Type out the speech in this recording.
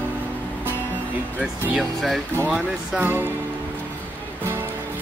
Interessiert sell keine Sau.